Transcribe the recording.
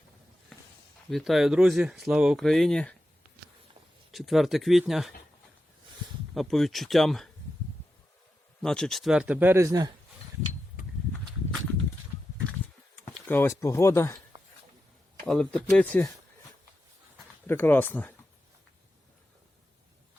Вітаю, друзі! Слава Україні! 4 квітня, а по відчуттям, наче 4 березня. Така ось погода, але в теплиці прекрасно.